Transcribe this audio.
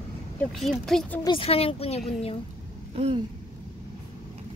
역시 필수비 사냥꾼이군요. 응.